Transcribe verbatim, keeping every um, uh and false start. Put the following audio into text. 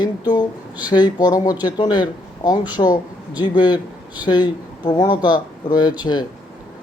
কিন্তু সেই পরমচেতনের অংশ জীবের সেই প্রবণতা রয়েছে।